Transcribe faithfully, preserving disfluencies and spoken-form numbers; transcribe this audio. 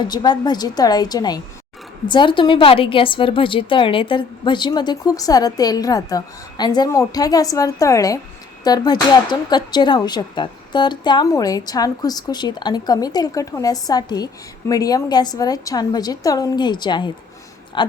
अजिबात भजी तळायचे नाही. जर तुम्ही बारीक गॅसवर भजी तळले तर भजीमध्ये खूप सारं तेल राहतं आणि जर मोठ्या गॅसवर तळले तर भजी आतून कच्चे राहू शकतात. तर त्यामुळे छान खुसखुशीत आणि कमी तेलकट होण्यासाठी मीडियम गॅसवरच छान भजी तळून घ्यायची आहेत.